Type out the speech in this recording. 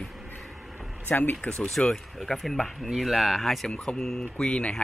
Trang bị cửa sổ trời ở các phiên bản như là 2.0Q này,